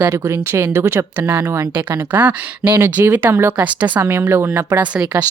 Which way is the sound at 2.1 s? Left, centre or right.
Right.